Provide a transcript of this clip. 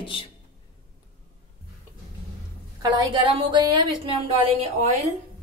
कढ़ाई गरम हो गई है, अब इसमें हम डालेंगे ऑयल।